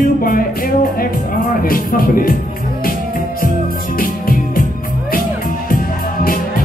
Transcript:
By LXR and Company.